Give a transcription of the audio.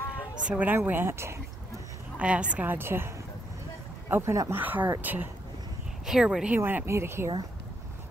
So when I went, I asked God to open up my heart to hear what He wanted me to hear.